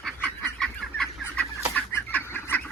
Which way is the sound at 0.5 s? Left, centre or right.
Centre.